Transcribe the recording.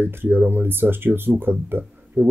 ითრია, რომელიც სასჯელს უქადდა.